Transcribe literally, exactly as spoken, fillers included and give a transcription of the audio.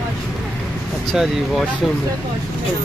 अच्छा जी, वॉशरूम है।